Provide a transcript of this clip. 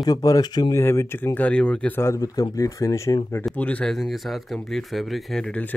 के ऊपर extremely heavy chikankari work के साथ with complete finishing, पूरी साइजिंग के साथ कंप्लीट फैब्रिक है। डिटेल।